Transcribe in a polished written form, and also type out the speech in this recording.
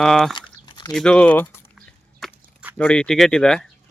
ಇದು ನೋಡಿ, ಟಿಕೆಟ್ ಇದೆ.